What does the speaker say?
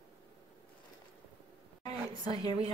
Alright, so here we